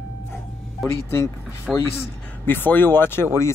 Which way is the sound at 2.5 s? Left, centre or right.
Left.